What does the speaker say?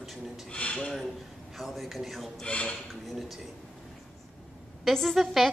Opportunity to learn how they can help their local community. This is the fifth.